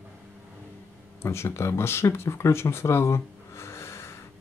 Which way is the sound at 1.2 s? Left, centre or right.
Left.